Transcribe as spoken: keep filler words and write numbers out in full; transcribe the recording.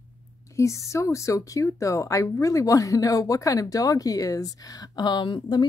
He's so, so cute though. I really want to know what kind of dog he is. Um, let me